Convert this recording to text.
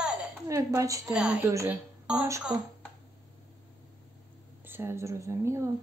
Ну, як бачите, не дуже важко. Все зрозуміло.